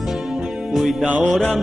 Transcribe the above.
Foi da hora.